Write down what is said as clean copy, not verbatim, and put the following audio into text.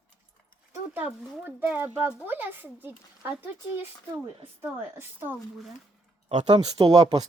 Тут буде бабуля сидіти, а тут її стол буде. А там стола.